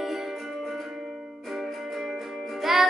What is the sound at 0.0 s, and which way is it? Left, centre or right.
Music, centre.